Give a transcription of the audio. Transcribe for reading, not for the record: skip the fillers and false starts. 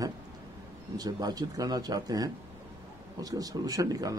हैं, उनसे बातचीत करना चाहते हैं, उसका सोल्यूशन निकालना।